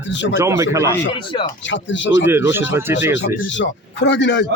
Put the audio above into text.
জমবে খেলা। ওই যে রশিদ ভাই চেতে গেছে। খোরাকি নাই।